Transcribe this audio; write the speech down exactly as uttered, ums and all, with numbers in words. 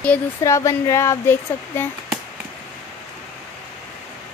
ये दूसरा बन रहा है, आप देख सकते हैं।